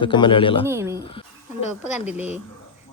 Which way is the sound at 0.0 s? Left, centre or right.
Centre.